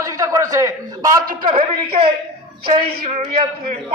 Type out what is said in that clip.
সহযোগিতা করেছে। 72টা ফ্যামিলিকে সেই।